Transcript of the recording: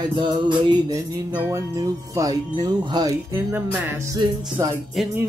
The lead, and you know a new fight, new height, in the mass in sight, and you